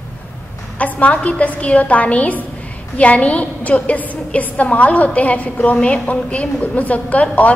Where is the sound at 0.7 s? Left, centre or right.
Left.